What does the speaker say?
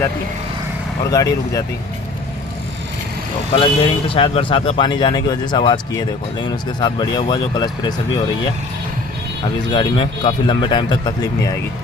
जाती और गाड़ी रुक जाती। तो क्लच बेयरिंग तो शायद बरसात का पानी जाने की वजह से आवाज़ की है देखो, लेकिन उसके साथ बढ़िया हुआ जो क्लच प्रेशर भी हो रही है। अब इस गाड़ी में काफ़ी लंबे टाइम तक तकलीफ़ नहीं आएगी।